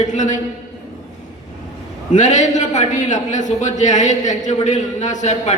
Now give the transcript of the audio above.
भेटलं नाही. नरेंद्र पाटील आपल्यासोबत जे आहेत, त्यांचे वडील अण्णासाहेब पाटील.